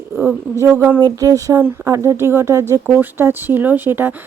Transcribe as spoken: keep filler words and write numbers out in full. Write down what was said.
Yoga, meditation, আধ্যাত্মিকতার যে কোর্সটা ছিল সেটা।